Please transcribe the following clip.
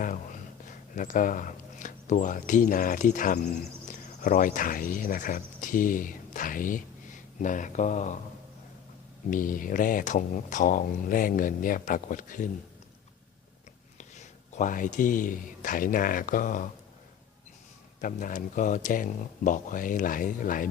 แล้วก็ ตัวที่นาที่ทำ รอยไถนะครับที่ไถนาก็ มีแร่ทองแร่เงินเนี่ยปรากฏขึ้น ควายที่ไถนาก็ ตำนานก็แจ้งบอกไว้หลาย